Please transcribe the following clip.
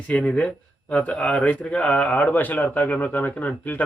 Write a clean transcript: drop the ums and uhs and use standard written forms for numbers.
ಏನಿದೆ ಆ ರೈತರಿಗೆ ಆಡು ಭಾಷೆಯಲ್ಲಿ ಅರ್ಥ ಆಗಲಿ ಅನ್ನೋ ಕಾರಣಕ್ಕೆ ನಾನು ಟಿಲ್ಟ್.